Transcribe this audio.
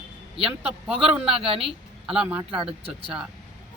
ఎంత పొగరున్నా కానీ అలా మాట్లాడొచ్చా?